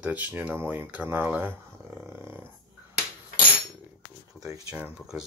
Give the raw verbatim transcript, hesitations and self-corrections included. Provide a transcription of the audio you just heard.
Serdecznie na moim kanale. Tutaj chciałem pokazać.